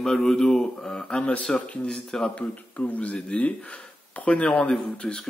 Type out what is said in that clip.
Mal au dos, un masseur kinésithérapeute peut vous aider. Prenez rendez-vous, parce que